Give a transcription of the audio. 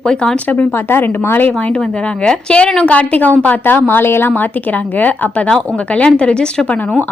போய் கான்ஸ்டபிள் பார்த்தா 2 மாலையை வாங்கிட்டு வந்துடுறாங்க. சேரனும் கார்த்திகாவும் பார்த்தா மாலையெல்லாம் மாத்திக்கிறாங்க. அப்பதான் உங்க கல்யாணத்தை ரெஜிஸ்டர் பண்ணணும்.